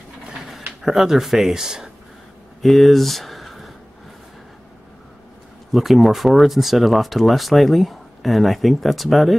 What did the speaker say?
Her other face is looking more forwards instead of off to the left slightly, and I think that's about it.